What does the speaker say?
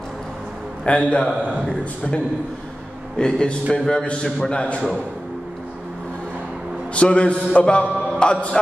And it's been very supernatural. So there's about,